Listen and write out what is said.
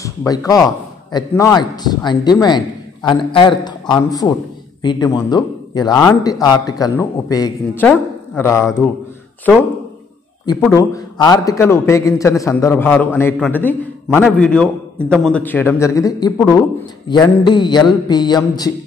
By car, at night, on demand, on earth, on foot. వీటి ముందు ఎలాంటి ఆర్టికల్ను ఉపయోగించరాదు. సో ఇప్పుడు ఆర్టికల్ ఉపయోగించని సందర్భాలు అనేటువంటిది మన వీడియో ఇంతకుముందు చేయడం జరిగింది. ఇప్పుడు NDLPMG.